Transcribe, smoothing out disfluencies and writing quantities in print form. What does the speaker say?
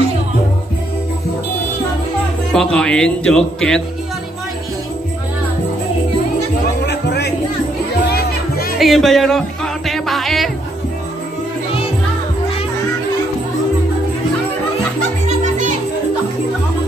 Pokoke joget. Ingin bayar kok tepake.